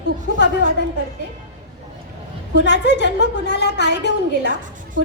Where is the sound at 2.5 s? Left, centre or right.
Left.